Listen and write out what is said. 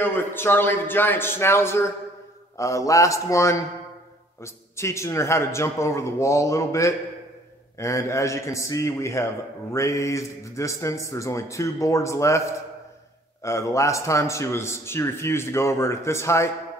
With Charlie the Giant Schnauzer. Last one, I was teaching her how to jump over the wall a little bit. And as you can see, we have raised the distance. There's only two boards left. The last time she refused to go over it at this height.